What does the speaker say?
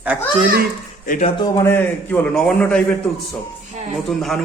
Actually এটা তো মানে কি বলো, নবান্ন টাইপের তো উৎসব, নতুন ধান।